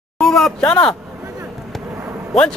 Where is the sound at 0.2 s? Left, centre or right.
Centre.